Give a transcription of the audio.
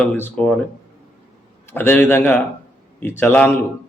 తీసుకోవాలి. అదేవిధంగా ఈ చలాన్లు.